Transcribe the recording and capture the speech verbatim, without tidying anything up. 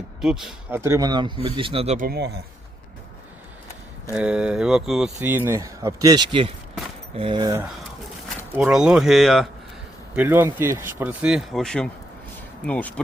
Тут отримана медична допомога, е, евакуаційні аптечки, е, урологія, пеленки, шприци. В общем, ну, шприци.